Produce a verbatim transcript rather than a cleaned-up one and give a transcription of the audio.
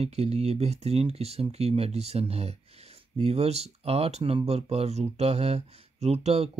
के लिए बेहतरीन किस्म की मेडिसिन है। वीवर्स, आठ नंबर पर रूटा है। रूटा।